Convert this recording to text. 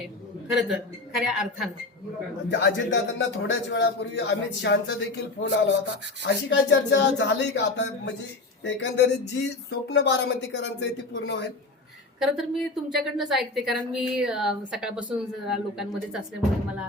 खरं तर खऱ्या अर्थानं. अजितदादांना थोड्याच वेळापूर्वी अमित शहांचा देखील फोन आला होता. अशी काय चर्चा झाली का आता? म्हणजे एकंदरीत जी स्वप्न बारामतीकरांचं आहे ती पूर्ण होईल? खरं तर मी तुमच्याकडनंच ऐकते, कारण मी सकाळपासून जरा लोकांमध्येच असल्यामुळे मला.